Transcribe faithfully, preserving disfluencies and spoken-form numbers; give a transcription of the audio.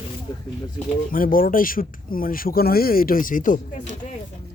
মানে বড়টাই শুট মানে শুকানো হয়ে এটা হয়েছে, এই তো।